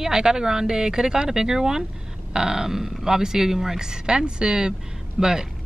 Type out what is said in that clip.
I got a grande. Could have got a bigger one. Obviously it would be more expensive, but